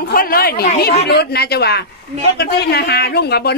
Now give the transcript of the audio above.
คนเลยนี่ มีพิรุธนะจะว่า ปกตินะ 5 ทุ่มก็บ่